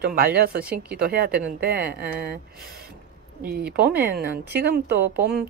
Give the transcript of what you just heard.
좀 말려서 심기도 해야 되는데, 이 봄에는 지금 또 봄.